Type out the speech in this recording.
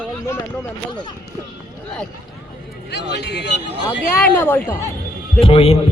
আগে আয় না বলটা। Throw in.